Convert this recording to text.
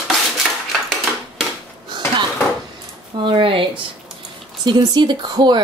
Ha. All right. So you can see the core.